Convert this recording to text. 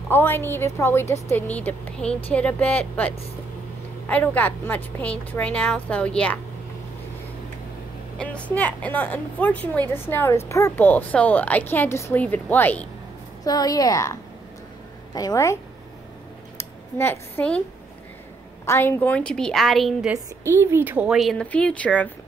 All I need is probably just to need to paint it a bit, but I don't got much paint right now, so yeah. And the snout, and unfortunately the snout is purple, so I can't just leave it white. So yeah. Anyway, next thing, I am going to be adding this Evie toy in the future.